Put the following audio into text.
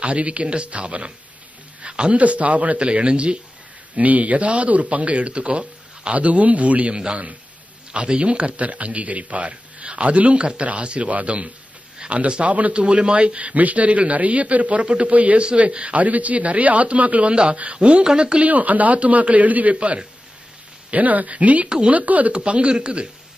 அறிவிக்கின்ற ஸ்தாபனம். அந்த ஸ்தாபனத்துல இணைஞ்சி நீ ஏதாவது ஒரு பங்கை எடுத்துக்கோ, அதுவும் ஊழியம்தான். அதையும் கர்த்தர் அங்கீகரிப்பார், அதிலும் கர்த்தர் ஆசீர்வாதம். அந்த ஸ்தாபனத்து மூலமாய் மிஷினரிகள் நிறைய பேர் புறப்பட்டு போய் இயேசுவை அறிவிச்சு நிறைய ஆத்துமாக்கள் வந்தா உன் கணக்குலயும் அந்த ஆத்துமாக்களை எழுதி வைப்பார். ஏன்னா உனக்கும் அதுக்கு பங்கு இருக்குது.